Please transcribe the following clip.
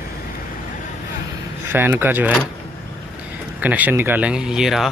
Fan का जो है कनेक्शन निकालेंगे, ये रहा।